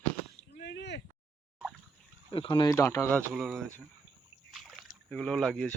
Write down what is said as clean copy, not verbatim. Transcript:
এখানে এই ডাঁটা গাছগুলো রয়েছে, এগুলোও লাগিয়েছে।